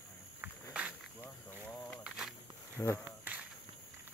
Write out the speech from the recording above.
Nah.